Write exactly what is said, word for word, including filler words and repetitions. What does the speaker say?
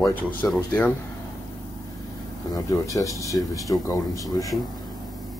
Wait till it settles down, and I'll do a test to see if it's still gold in solution.